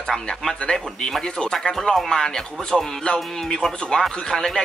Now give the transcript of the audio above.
จำเนี่ยมันจะได้ผลดีมากที่สุดจากการทดลองมาเนี่ยคุณผู้ชมเรามีความรู้สึกว่าคือครั้งแรก